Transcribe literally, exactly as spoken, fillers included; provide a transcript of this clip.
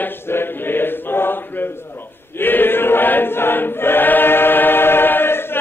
The Glesbrook is rent and.